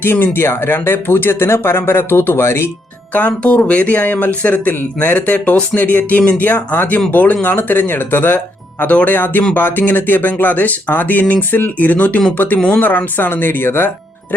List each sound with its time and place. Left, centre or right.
0.0 s speech: left
3.1 s speech: left
3.4 s speech: left
8.8 s speech: left
13.1 s speech: left